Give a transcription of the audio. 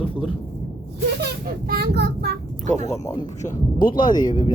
Fıldır. Ben korkmam. Korkma korkma. Bulutlar diyor.